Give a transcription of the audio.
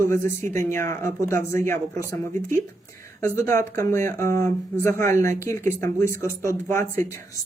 Засідання подав заяву про самовідвід з додатками. Загальна кількість там близько 120.